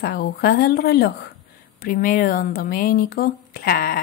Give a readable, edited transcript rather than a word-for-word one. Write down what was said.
Agujas del reloj. Primero don Domenico, claro.